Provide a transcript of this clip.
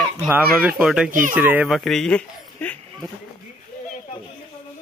मामा भी फोटो खींच रहे हैं बकरी की।